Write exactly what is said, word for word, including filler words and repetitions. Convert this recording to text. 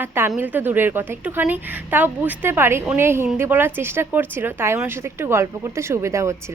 আর তামিল তো দূরের কথা, একটুখানি তাও বুঝতে পারি। উনি হিন্দি বলার চেষ্টা করছিল, তাই ওনার সাথে একটু গল্প করতে সুবিধা হচ্ছিল।